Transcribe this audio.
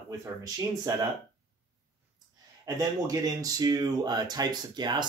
with our machine setup. And then we'll get into types of gas.